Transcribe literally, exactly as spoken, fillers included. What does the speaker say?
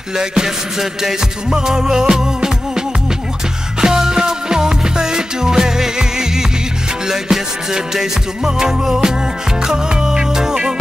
Like yesterday's tomorrow. Our love won't fade away. Like yesterday's tomorrow. Come.